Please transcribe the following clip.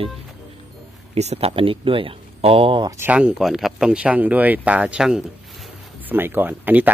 มีสถาปนิกด้วยอ๋อช่างก่อนครับต้องช่างด้วยตาช่าง สมัยก่อนอันนี้ตา